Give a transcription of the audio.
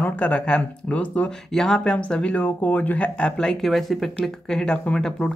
कर रखा है। दोस्तों यहाँ पे हम सभी लोगों को जो है अप्लाई KYC पे क्लिक करके ही डॉक्यूमेंट अपलोड।